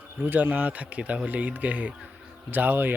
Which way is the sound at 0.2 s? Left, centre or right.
Right.